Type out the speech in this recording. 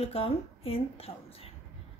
Come in thousand.